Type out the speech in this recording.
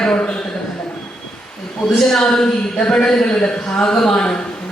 പ്രവർത്തനത്തിന്റെ ഫലമാണ്, പൊതുജനാരോഗ്യ ഇടപെടലുകളുടെ ഭാഗമാണ്.